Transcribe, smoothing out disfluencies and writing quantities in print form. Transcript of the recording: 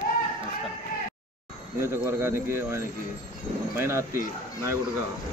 నమస్కారం. నియోజకవర్గానికి ఆయనకి మైనార్టీ నాయకుడిగా.